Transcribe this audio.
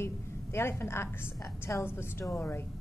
The Elephant Axe tells the story.